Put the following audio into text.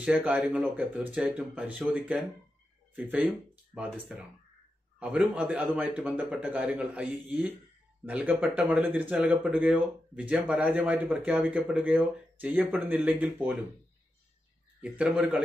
വിഷയകാര്യങ്ങളൊക്കെ തീർച്ചയായിട്ടും പരിശോധിക്കാൻ ഫിഫയും ബാധ്യസ്ഥരാണ്. അവരും അതുമായിട്ട് ബന്ധപ്പെട്ട കാര്യങ്ങൾ ഈ നൽകപ്പെട്ട മെഡൽ തിരിച്ചു നൽകപ്പെടുകയോ വിജയം പരാജയമായിട്ട് പ്രഖ്യാപിക്കപ്പെടുകയോ ചെയ്യപ്പെടുന്നില്ലെങ്കിൽ പോലും ഇത്തരമൊരു കളി.